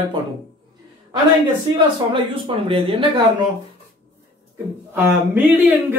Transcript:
பண்ணுவோம். ஆனா இங்க சீவாஸ் ஃபார்முலா யூஸ் பண்ண முடியாது. என்ன காரணம்? மீடியன்கிறது.